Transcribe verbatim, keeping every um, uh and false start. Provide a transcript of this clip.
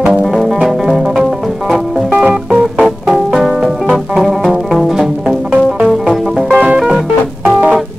(no speech)